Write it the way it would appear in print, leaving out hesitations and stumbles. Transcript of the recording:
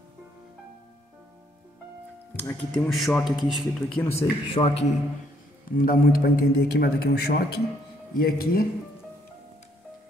Aqui tem um choque aqui escrito aqui, não sei, choque, não dá muito para entender aqui, mas aqui é um choque. E aqui.